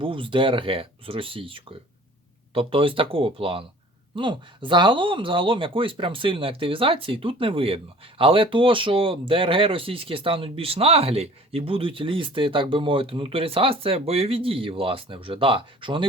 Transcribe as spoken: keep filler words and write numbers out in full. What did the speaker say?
Був з Д Р Г, з російською. Тобто ось такого плану. Ну, загалом, загалом якоїсь прям сильної активізації тут не видно. Але то, що Д Р Г російські стануть більш наглі і будуть лізти, так би мовити, ну, Турісас — це бойові дії, власне, вже, да. Що вони